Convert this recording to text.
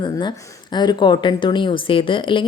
നിന്ന് ഒരു കോട്ടൺ തുണി യൂസ് ചെയ്ത് അല്ലെങ്കിൽ.